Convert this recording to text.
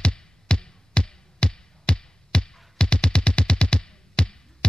(no speech)